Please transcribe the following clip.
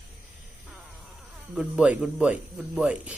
Good boy, good boy, good boy.